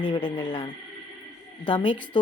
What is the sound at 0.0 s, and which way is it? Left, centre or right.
A woman's voice, left.